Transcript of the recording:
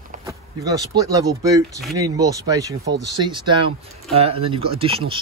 You've got a split level boot. If you need more space, you can fold the seats down, and then you've got additional